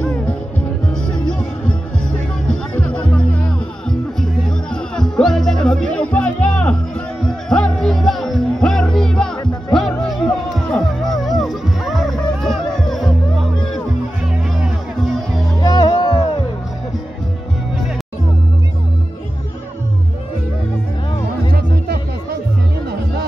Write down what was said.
¿Dónde está la familia Upaña? ¡Arriba! ¡Arriba! ¡Arriba!